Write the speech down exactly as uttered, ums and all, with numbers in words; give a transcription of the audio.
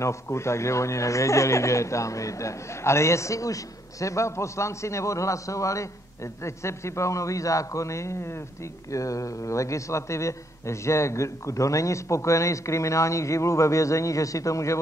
Novku, takže oni nevěděli, že je tam, víte. Ale jestli už třeba poslanci neodhlasovali, teď se připravují nový zákony v té e, legislativě, že kdo není spokojený z kriminálních živlů ve vězení, že si to může.